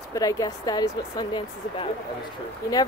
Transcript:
But I guess that is what Sundance is about. That is true. You never